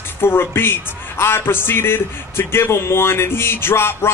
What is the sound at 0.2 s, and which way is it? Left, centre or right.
A man's voice, left.